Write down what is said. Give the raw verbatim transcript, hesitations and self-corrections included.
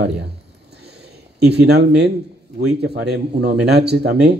I finalment, avui que farem un homenatge també.